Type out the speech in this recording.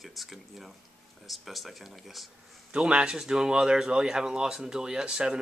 It's good, you know, as best I can, I guess. Dual matches, doing well there as well. You haven't lost in the dual yet, 7.